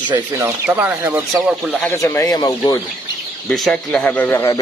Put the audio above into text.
شايفين اهو. طبعا إحنا بنصور كل حاجة زي ما هي موجودة بشكلها.